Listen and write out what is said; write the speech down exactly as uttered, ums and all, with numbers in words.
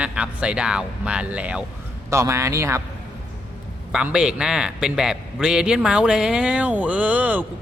Upside Down มาแล้ว ต่อมานี่ครับ ปั๊มเบรกหน้าเป็นแบบ Radial Mount แล้ว เออ